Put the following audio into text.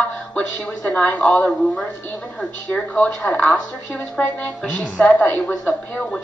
Which she was denying all the rumors. Even her cheer coach had asked her if she was pregnant, but she said that it was the pill, which